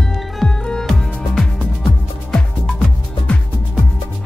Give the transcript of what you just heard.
(no speech)